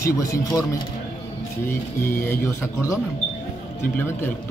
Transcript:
Recibo ese informe, ¿sí? Y ellos acordonan. Simplemente el